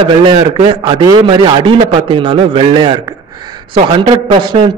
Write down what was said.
வெள்ளையா இருக்கு, அதே மாதிரி அடியில் பார்த்தீங்கன்னாலும் வெள்ளையா இருக்கு. ஸோ 100%